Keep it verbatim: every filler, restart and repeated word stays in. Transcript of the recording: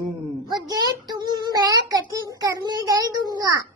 मुझे तुम मैं कटिंग करने नहीं दूंगा।